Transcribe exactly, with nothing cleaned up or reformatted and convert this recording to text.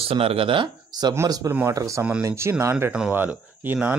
చూస్తున్నారు కదా, సబ్మర్సిబుల్ మోటార్కి సంబంధించి non return wall. ఈ నాన్